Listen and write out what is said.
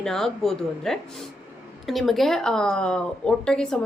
ಏನಾಗ್ಬೋದು ಅಂದರೆ ನಿಮಗೆ ಹೊಟ್ಟೆಗೆ ಸಮಸ್ಯೆ.